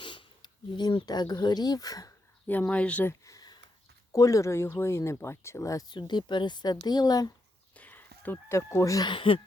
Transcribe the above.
Він так горів, я майже кольору його і не бачила. Сюди пересадила, тут також.